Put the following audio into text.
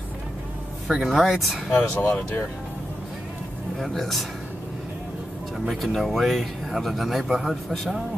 Friggin' right. That is a lot of deer. Yeah, it is. They're making their way out of the neighborhood for sure.